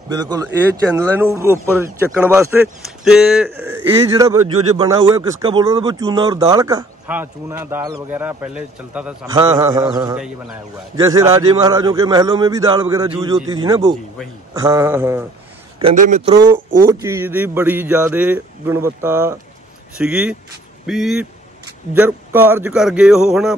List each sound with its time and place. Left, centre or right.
0.1 s speech: centre
15.8 s speech: right; by 23.5 s centre